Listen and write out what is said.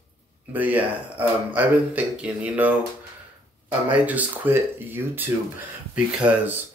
But yeah, I've been thinking, you know, I might just quit YouTube because